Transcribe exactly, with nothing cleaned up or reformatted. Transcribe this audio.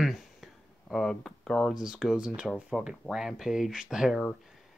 uh, guards just goes into a fucking rampage there.